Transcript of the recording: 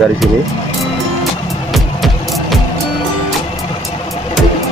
Dari sini.